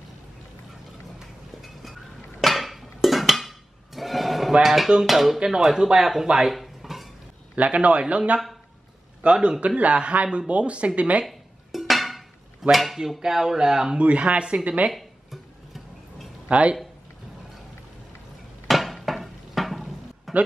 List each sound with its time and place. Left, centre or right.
1.2 s run: centre
2.4 s music: centre
5.0 s dishes: centre
5.4 s speech: centre
6.6 s dishes: centre
7.5 s a man's voice: right
9.2 s a man's voice: right
11.2 s dishes: centre
12.7 s speech: centre
13.9 s a man's voice: right
16.4 s speech: right
18.7 s a sound: centre